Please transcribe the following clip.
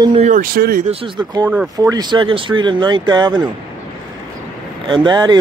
In New York City, this is the corner of 42nd Street and 9th Avenue. And that